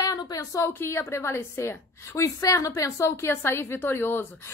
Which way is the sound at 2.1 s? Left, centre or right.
Left.